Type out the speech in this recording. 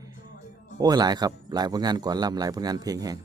โอ้ยหลายครับหลายผลงานก่อนลำหลายผลงานเพลงแห่ง